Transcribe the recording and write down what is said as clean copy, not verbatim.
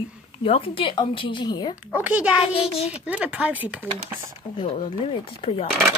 Y'all can get changing here. Okay, Daddy. A little bit privacy, please. Okay, hold on. Let me just put y'all.